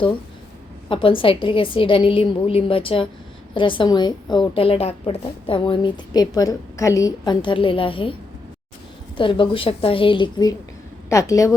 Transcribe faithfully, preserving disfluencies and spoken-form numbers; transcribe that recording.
तो आपण citric acid आणि लिंबू, लिंबाच्या रसामुळे ओट्याला डाग पडतात, त्यामुळे मी इथे पेपर खाली अंथरलेला आहे. तर बघू शकता, हे लिक्विड टाकल्यावर.